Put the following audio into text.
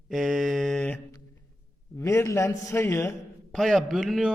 Verilen sayı paya bölünüyor.